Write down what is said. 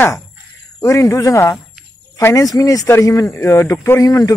ओरैनोथ' जोंहा finance minister doctor Himanta.